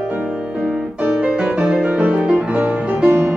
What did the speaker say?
(no speech)